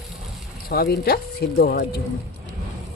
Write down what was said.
সয়াবিনটা সিদ্ধ হওয়ার জন্য।